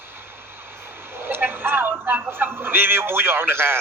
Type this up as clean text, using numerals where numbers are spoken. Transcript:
จะกันข้าวนางก็ทำ รีวิวหมูหยองหน่อยค่ะ